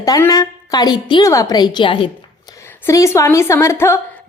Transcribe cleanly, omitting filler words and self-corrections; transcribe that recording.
करताना काळी तीळ वापरायची आहेत. श्री स्वामी समर्थ.